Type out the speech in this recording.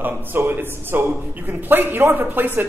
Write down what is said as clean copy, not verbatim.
So you can place, you don't have to place it.